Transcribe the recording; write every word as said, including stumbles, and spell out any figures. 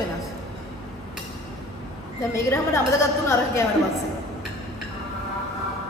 වෙනස්. දැන් මේක නම් මට අමතකත් වුණා අරක කෑවට පස්සේ.